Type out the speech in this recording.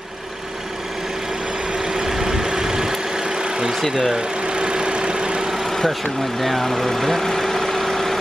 You see the pressure went down a little bit.